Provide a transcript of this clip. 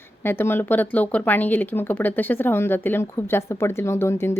नाही तर मला परत लवकर पाणी गेले की मग कपडे तसेच राहून जातील आणि खूप जास्त पडतील मग 2-3.